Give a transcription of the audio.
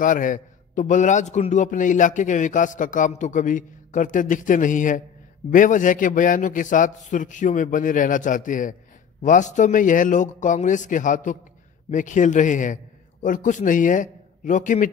है तो बलराज कुंडू अपने इलाके के विकास का काम तो कभी करते दिखते नहीं है। बेवजह के बयानों के साथ सुर्खियों में बने रहना चाहते हैं। वास्तव में यह लोग कांग्रेस के हाथों में खेल रहे हैं और कुछ नहीं है। रॉकी।